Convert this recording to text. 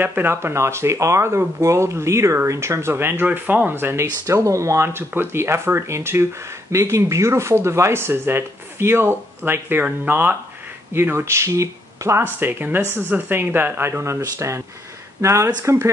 Step it up a notch. They are the world leader in terms of Android phones, and they still don't want to put the effort into making beautiful devices that feel like they're not, you know, cheap plastic. And this is the thing that I don't understand. Now let's compare.